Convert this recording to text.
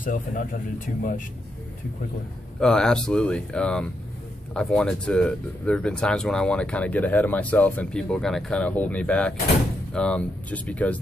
Yourself and not try to do too much too quickly. Absolutely. I've wanted to. There have been times when I want to kind of get ahead of myself and people going to kind of hold me back, just because.